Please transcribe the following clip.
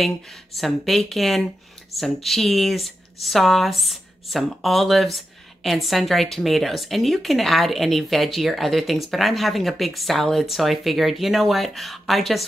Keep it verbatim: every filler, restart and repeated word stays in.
Some bacon, some cheese, sauce, some olives, and sun-dried tomatoes. And you can add any veggie or other things, but I'm having a big salad, so I figured, you know what? I just